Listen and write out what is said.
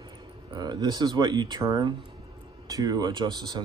This is what you turn to adjust the